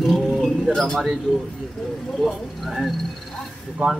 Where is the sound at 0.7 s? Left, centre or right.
Centre.